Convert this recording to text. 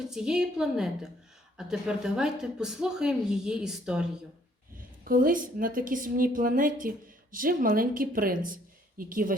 Цієї планети. А тепер давайте послухаємо її історію. Колись на такій сумній планеті жив маленький принц, який весь